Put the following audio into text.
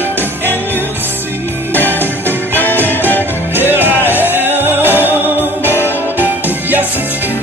And you'll see, here I am. Yes, it's true.